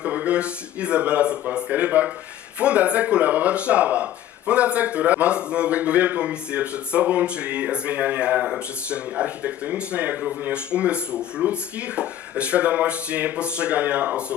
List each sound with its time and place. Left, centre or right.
0.0 s speech: right